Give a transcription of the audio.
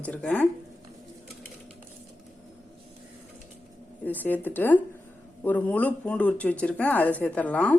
வச்சுருக்கேன். இது சேர்த்துட்டு ஒரு முழு பூண்டு உரிச்சு வச்சுருக்கேன், அதை சேர்த்துடலாம்.